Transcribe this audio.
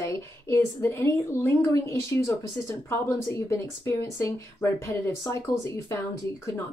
Is that any lingering issues or persistent problems that you've been experiencing, repetitive cycles that you found you could not